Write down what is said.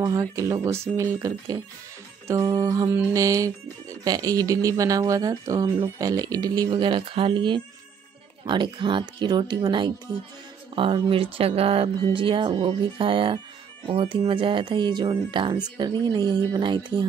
वहाँ के लोगों से मिल करके। तो हमने इडली बना हुआ था, तो हम लोग पहले इडली वगैरह खा लिए और एक हाथ की रोटी बनाई थी और मिर्चा का भुंजिया वो भी खाया। बहुत ही मज़ा आया था। ये जो डांस कर रही है ना, यही बनाई थी।